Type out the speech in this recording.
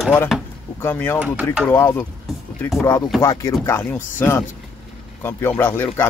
Agora o caminhão do Tricoroaldo, vaqueiro Carlinhos Santos, campeão brasileiro Carlinhos.